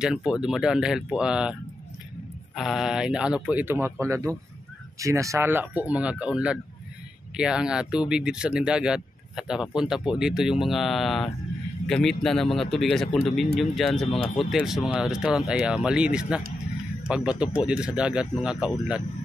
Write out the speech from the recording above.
Diyan po dumadaan dahil po inaano po ito mga kaunlad, no? Sinasala po mga kaunlad. Kaya ang tubig dito sa ating dagat at papunta po dito yung mga gamit na ng mga tubig sa condominium dyan, sa mga hotel, sa mga restaurant ay malinis na pagbato po dito sa dagat mga kaunlad.